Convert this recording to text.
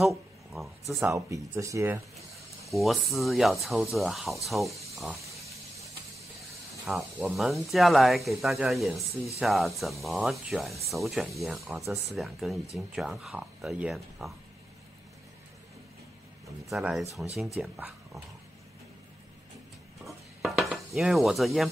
抽啊，至少比这些国师要抽着好抽啊。好，我们接下来给大家演示一下怎么卷手卷烟啊。这是两根已经卷好的烟啊，我们再来重新剪吧啊。因为我这烟。